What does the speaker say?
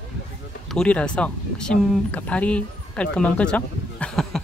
돌이라서 그러니까 발이 깔끔한 거죠.